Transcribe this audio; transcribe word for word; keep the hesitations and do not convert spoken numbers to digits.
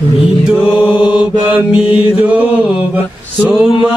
Midooba, midooba.